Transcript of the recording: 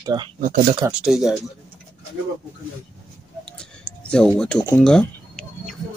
Aka daka ta tayi gari. Yauwa, to kun ga.